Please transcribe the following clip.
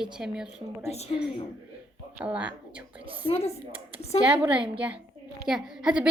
Geçemiyorsun burayı. Geçemiyorum. Allah, çok kötüsün. Neredesin? Sen Gel burayım, gel. Gel. Hadi.